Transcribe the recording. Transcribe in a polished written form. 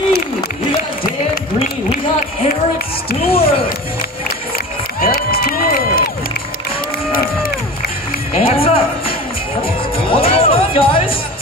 We got Dan Green. We got Eric Stewart. Eric Stewart. And what's up? What's going on, guys?